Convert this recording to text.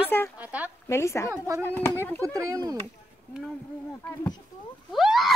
Melissa? Melissa? Da, pare nu mi-ai făcut 3 în 1. Nu am vrut, mă.